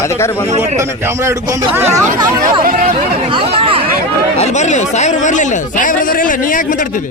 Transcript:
ಅಧಿಕಾರಿ ಬಂದು. ಒಟ್ಟಲ್ಲಿ ಕ್ಯಾಮ್ರಾ ಹಿಡ್ಕೊಂಡು. ಅಲ್ಲಿ ಬರ್ಲಿ, ಸಾಹೇಬ್ರು ಬರ್ಲಿಲ್ಲ, ಸಾಹೇಬ್ರು ಅದಾರಿಲ್ಲ, ನೀ ಯಾಕೆ ಮಾತಾಡ್ತಿದ್ದಿ?